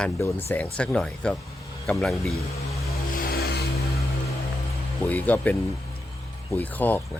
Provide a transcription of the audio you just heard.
านโดนแสงสักหน่อยก็กำลังดี ปุ๋ยก็เป็น ปุ๋ยคอกนะ